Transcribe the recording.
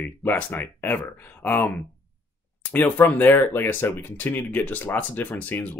Last night ever. You know, from there, like I said, we continue to get just lots of different scenes.